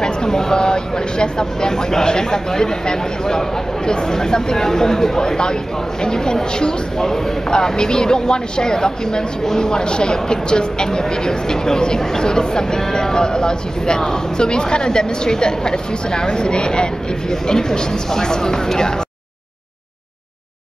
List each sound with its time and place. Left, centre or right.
0.0 s speech: left